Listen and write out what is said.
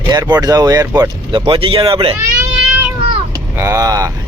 Airport જવું, airport તો પહોંચી ગયા ને આપણે. હા.